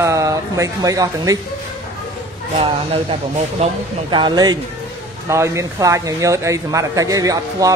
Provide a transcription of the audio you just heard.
ក្មេងៗអស់ទាំងនេះ បាទ នៅតែប្រមូលផ្ដុំក្នុងការលេង ដោយមានខ្លាចញញើតអីសមត្ថកិច្ចអីវាអត់ខ្វល់។